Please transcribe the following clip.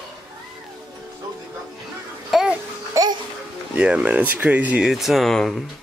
Yeah, man, it's crazy. It's